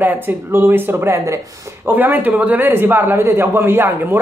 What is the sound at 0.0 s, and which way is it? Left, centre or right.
Speech, right.